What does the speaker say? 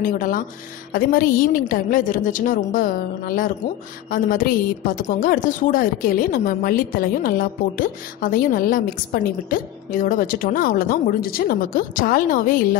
விடலாம். அதே மாதிரி ஈவினிங் டைமில் இது இருந்துச்சுன்னா ரொம்ப நல்லாயிருக்கும். அந்த மாதிரி பார்த்துக்கோங்க. அடுத்து சூடாக இருக்கையிலே நம்ம மல்லித்தழையும் நல்லா போட்டு அதையும் நல்லா மிக்ஸ் பண்ணி விட்டு இதோட வச்சுட்டோன்னா அவ்வளோதான், முடிஞ்சிச்சு. நமக்கு சால்னாவே இல்லை.